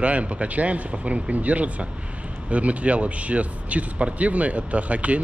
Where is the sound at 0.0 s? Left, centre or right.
Right.